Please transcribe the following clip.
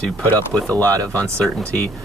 To put up with a lot of uncertainty.